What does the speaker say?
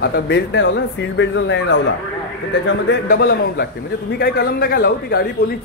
आता बेल्ट नाही लावला, सीट बेल्ट जर नाही लावला तर त्याच्यामध्ये डबल अमाऊंट लागते. म्हणजे तुम्ही काही कलम नका लावू, ती गाडी पोलीस.